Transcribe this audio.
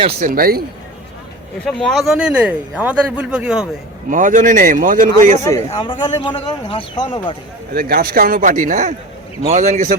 আসছেন ভাই? এসব মহাজনই নেই, আমাদের বলবো কিভাবে? মহাজনই নেই, মহাজন কই গেছে? আমরা খালি মনে করেন ঘাস খাওয়ানো বাটি। আচ্ছা, ঘাস খাওয়ানো পার্টি না, মহাজন গেছে।